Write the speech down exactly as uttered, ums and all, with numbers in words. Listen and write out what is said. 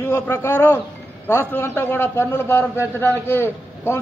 GO ప్రకారం రాష్ట్రం అంతా కూడా పన్నుల భారం పెంచడానికి.